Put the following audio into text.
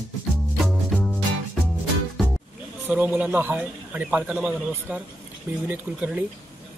सर्व मुलांना हाय आणि पालकांना माझा नमस्कार. मी विनीत कुलकर्णी.